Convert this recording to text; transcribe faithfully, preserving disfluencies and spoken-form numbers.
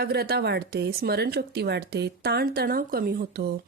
एकाग्रता वाढते, स्मरणशक्ती वाढते, ताणतणाव कमी होतो.